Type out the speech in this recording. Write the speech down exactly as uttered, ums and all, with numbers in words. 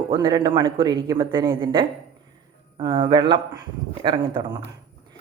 ഒന്ന് രണ്ട് മണിക്കൂർ ഇരിക്കുമ്പോഴത്തേനും ഇതിന്റെ വെള്ളം ഇറങ്ങിത്തുടങ്ങും.